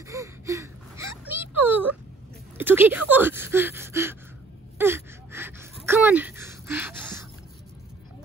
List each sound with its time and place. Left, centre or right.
0.1 s whimper: centre
2.5 s speech: centre
4.7 s gasp: centre